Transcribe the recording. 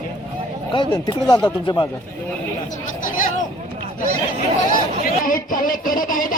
काय ते तिकडे चालतात तुमच्या मागं. आहेत, चांगले कडक आहेत.